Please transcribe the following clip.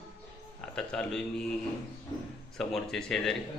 आता चालू आहे मी समोरच्या शेजारी.